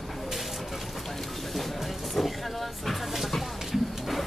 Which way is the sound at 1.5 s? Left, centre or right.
Centre.